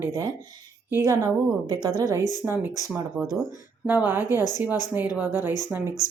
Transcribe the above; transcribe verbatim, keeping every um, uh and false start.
ಇದೆ. ಈಗ ನಾವು ಬೇಕಾದರೆ ರೈಸ್ನ ಮಿಕ್ಸ್ ಮಾಡ್ಬೋದು. ನಾವು ಹಾಗೆ ಹಸಿ ವಾಸನೆ ಇರುವಾಗ ರೈಸ್ನ ಮಿಕ್ಸ್.